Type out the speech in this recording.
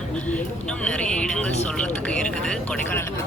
இன்னும் நிறைய இடங்கள் சொல்கிறதுக்கு இருக்குது கொடைக்கானலை.